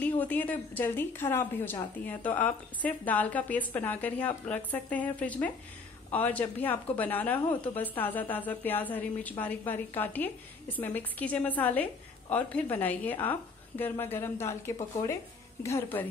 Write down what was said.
होती है तो जल्दी ख़राब भी हो जाती हैं। तो आप सिर्फ दाल का पेस्ट बनाकर ही आप रख सकते हैं फ्रिज में, और जब भी आपको बनाना हो तो बस ताज़ा ताज़ा प्याज, हरी मिर्च बारीक बारीक काटिए, इसमें मिक्स कीजिए मसाले और फिर बनाइए आप गर्मा गर्म दाल के पकौड़े घर पर।